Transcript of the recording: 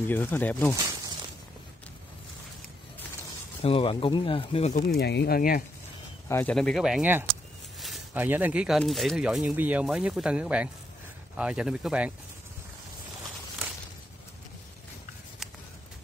Dừa rất là đẹp luôn. Thôi bạn cúng, mấy bạn cúng vô nhà nghỉ ngơi nha. Chào tạm biệt các bạn nha. Nhớ đăng ký kênh để theo dõi những video mới nhất của Tân các bạn. Chào tạm biệt các bạn.